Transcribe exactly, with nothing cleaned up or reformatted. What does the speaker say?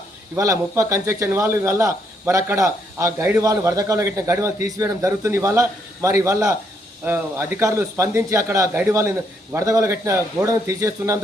ఇవాళ ముప్ప కన్స్ట్రక్షన్ వాళ్ళు ఇవాళ మరి అక్కడ ఆ గైడ్ వాళ్ళు వరద కాలువ కట్టిన గైడ్ వాళ్ళు తీసివేయడం జరుగుతుంది. ఇవాళ మరి ఇవాళ ఆ, అధికారులు స్పందించి అక్కడ గైడ్ వాళ్ళని వరద కాలువ కట్టిన గోడను తీసేస్తున్నందుకు.